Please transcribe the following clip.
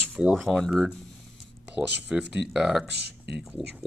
400 plus 50x equals